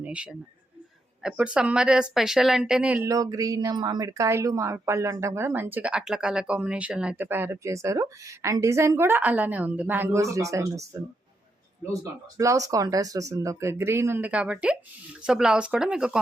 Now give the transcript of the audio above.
Combination. ఇప్పుడు summer special అంటేనే yellow, green, మామిడికాయలు, మామిడి పళ్ళు అంటాం కదా! మంచిగా అట్లా కలర్ కాంబినేషన్ అయితే పెయిరప్ చేశారు. అండ్ డిజైన్ కూడా అలానే ఉంది. మ్యాంగోస్ డిజైన్ వస్తుంది. Blouse contrast. Blouse contrast వస్తుంది. ఓకే. గ్రీన్ ఉంది కాబట్టి సో బ్లౌజ్ కూడా మీకు.